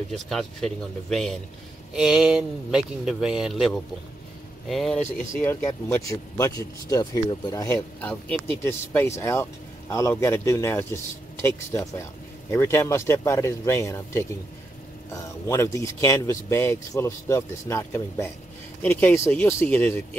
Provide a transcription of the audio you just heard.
Just concentrating on the van and making the van livable. And you see, I've got a bunch of stuff here, but I've emptied this space out. All I've got to do now is just take stuff out. Every time I step out of this van, I'm taking one of these canvas bags full of stuff that's not coming back. In any case, you'll see it as